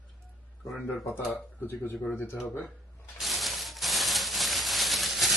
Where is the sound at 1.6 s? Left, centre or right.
Left.